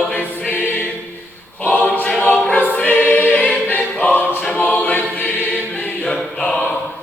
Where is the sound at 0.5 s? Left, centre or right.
Left.